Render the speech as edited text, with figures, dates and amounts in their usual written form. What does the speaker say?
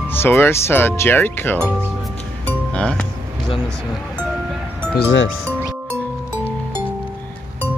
So where's Jericho? Huh? Who's on this one? Who's this?